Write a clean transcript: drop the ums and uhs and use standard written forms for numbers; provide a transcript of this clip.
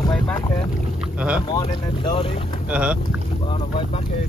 Way back here. Morning and dirty. But on the way back here.